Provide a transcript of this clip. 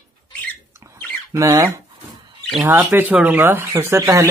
मैं यहाँ पे छोड़ूंगा सबसे पहले।